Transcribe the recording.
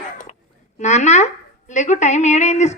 నాన్న లేకు, టైం 7 అయింది.